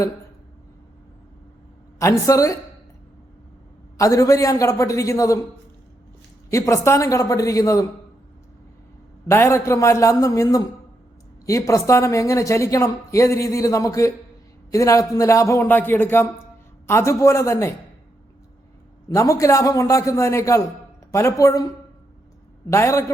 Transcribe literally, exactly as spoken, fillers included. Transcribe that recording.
അൻസർ അതിലുപരി ഞാൻ കടപ്പെട്ടിരിക്കുന്നതും ഈ പ്രസ്ഥാനം കടപ്പെട്ടിരിക്കുന്നതും ഡയറക്ടർമാരിൽ അന്നും ഇന്നും ഈ പ്രസ്ഥാനം എങ്ങനെ ചലിക്കണം, ഏത് രീതിയിൽ നമുക്ക് ഇതിനകത്തുനിന്ന് ലാഭം ഉണ്ടാക്കിയെടുക്കാം, അതുപോലെ തന്നെ നമുക്ക് ലാഭം ഉണ്ടാക്കുന്നതിനേക്കാൾ പലപ്പോഴും ഡയറക്ടർ.